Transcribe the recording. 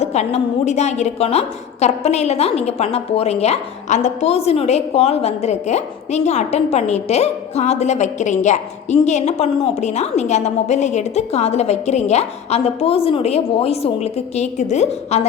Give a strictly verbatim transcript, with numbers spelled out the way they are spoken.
கண்ணை மூடி தான் இருக்கணும். கற்பனையில் தான் நீங்கள் பண்ண போகிறீங்க. அந்த பர்சனுடைய கால் வந்திருக்கு. நீங்கள் அட்டன் பண்ணிவிட்டு காதில் வைக்கிறீங்க. இங்கே என்ன பண்ணணும் அப்படின்னா, நீங்கள் அந்த மொபைலை எடுத்து காதில் வைக்கிறீங்க. அந்த பர்சனுடைய வாய்ஸ் உங்களுக்கு கேட்குது. அந்த.